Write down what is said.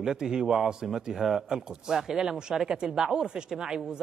دولته وعاصمتها القدس. وخلال مشاركة الباعور في اجتماع.